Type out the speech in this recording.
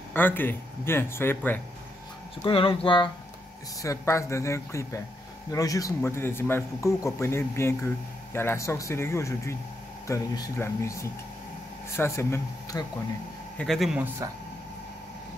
Ok, bien, soyez prêts. Ce que nous allons voir se passe dans un clip, hein. Nous allons juste vous montrer des images pour que vous compreniez bien qu'il y a la sorcellerie aujourd'hui dans l'industrie de la musique. Ça, c'est même très connu. Regardez-moi ça.